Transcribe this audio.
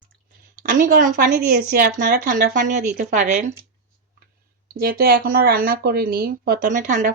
আমি গরম পানি দিয়েছি, আপনারা ঠান্ডা পানিও দিতে পারেন। যেহেতু এখনও রান্না করিনি, প্রথমে ঠান্ডা।